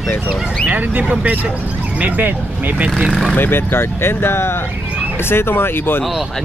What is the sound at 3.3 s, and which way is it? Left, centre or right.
Speech, left.